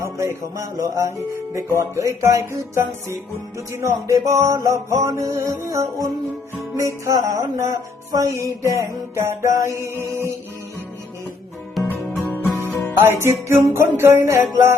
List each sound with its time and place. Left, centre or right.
0.0 s music: right
12.0 s music: centre
13.0 s music: right